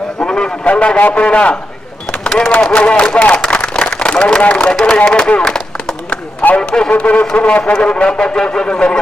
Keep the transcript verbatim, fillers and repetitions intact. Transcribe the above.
ఇది మీకు తండా కాకపోయినా శ్రీనివాస్ నగర్ అంతా మనకు నాకు దగ్గర కాబట్టి ఆ ఉద్దేశంతో శ్రీనివాస్ నగర్ గ్రామ పంచాయతీ చేయడం జరిగింది.